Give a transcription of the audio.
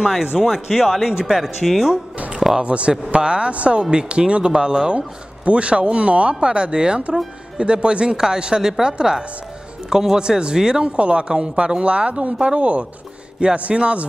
Mais um aqui, olhem de pertinho. Ó, você passa o biquinho do balão, puxa o nó para dentro e depois encaixa ali para trás. Como vocês viram, coloca um para um lado, um para o outro. E assim nós